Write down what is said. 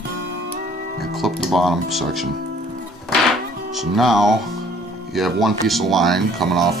and clip the bottom section. So now you have one piece of line coming off.